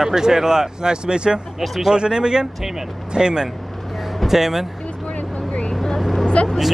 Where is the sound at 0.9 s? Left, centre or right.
Right.